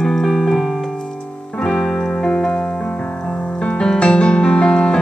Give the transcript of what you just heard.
(no speech)